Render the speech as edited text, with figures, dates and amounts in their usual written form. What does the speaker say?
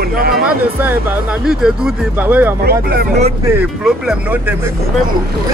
Your mama dey sell eba, na me dey do the eba wey your mama dey sell. Problem no dey, problem no dey, make we go.